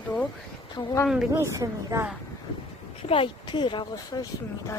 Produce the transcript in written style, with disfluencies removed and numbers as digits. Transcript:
또 경광등이 있습니다. 큐라이트라고 써 있습니다.